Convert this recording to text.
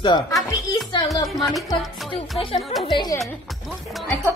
Happy Easter. Look, Mommy cooked stew fish and provision. I cooked.